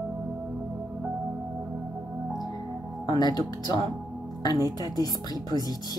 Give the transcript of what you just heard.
En adoptant un état d'esprit positif,